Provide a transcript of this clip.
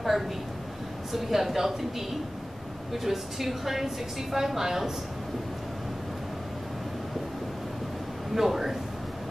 Our V. So we have delta D, which was 265 miles north.